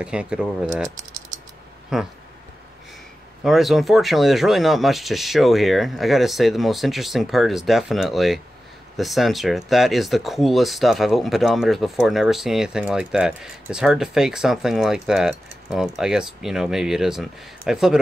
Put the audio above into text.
I can't get over that. Huh. Alright, so unfortunately, there's really not much to show here. I gotta say, the most interesting part is definitely the sensor. That is the coolest stuff. I've opened pedometers before, never seen anything like that. It's hard to fake something like that. Well, I guess, you know, maybe it isn't. I flip it